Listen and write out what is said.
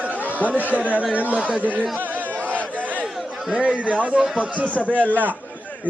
ಪೊಲೀಸ್ನವ್ರು ಯಾರೋ ಏನ್ ಮಾಡ್ತಾ ಇದ್ದೀರಿ? ಏ, ಇದು ಯಾವುದೋ ಪಕ್ಷ ಸಭೆ ಅಲ್ಲ.